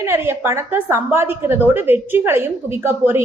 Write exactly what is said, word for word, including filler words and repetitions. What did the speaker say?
நிறைய பணத்தை சம்பாதிக்கிறதோடு வெற்றிகளையும் குவிக்க போறீங்க.